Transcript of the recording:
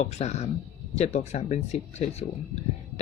วก3 7บวก3เป็น10ใส่0